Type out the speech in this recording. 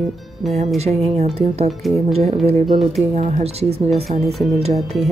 मैं हमेशा यहीं आती हूँ ताकि मुझे अवेलेबल होती है, यहाँ हर चीज़ मुझे आसानी से मिल जाती है।